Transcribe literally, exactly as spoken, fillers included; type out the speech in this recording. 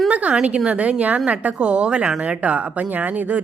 ഇന്ന് കാണിക്കുന്നത് ഞാൻ നട്ട കോവലാണ് കേട്ടോ. അപ്പം ഞാനിത്.